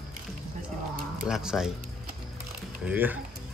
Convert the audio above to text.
รากไทร เออ